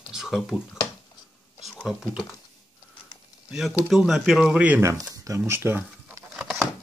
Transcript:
Сухопутных. Сухопуток. Я купил на первое время, потому что